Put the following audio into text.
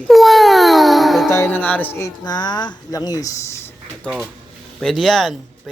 Wow! Apply tayo ng RS8 na langis. Ito. Pwede yan.